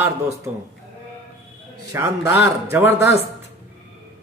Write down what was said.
दोस्तों, शानदार, जबरदस्त।